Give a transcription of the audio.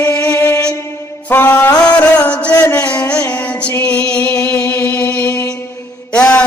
ফরজ জেনেছি।